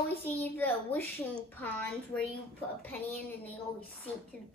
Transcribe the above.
Always see the wishing ponds where you put a penny in and they always sink to the